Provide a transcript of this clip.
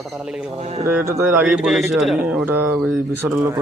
এটা তো এর আগেই বলেছি আমি, ওটা ওই বিশরল্য।